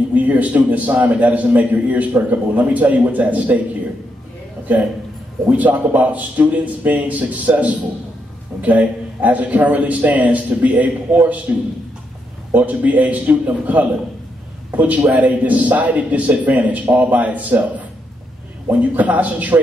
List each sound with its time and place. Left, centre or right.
0.1 s a man's voice: right
5.5 s a man's voice: right
12.5 s a man's voice: right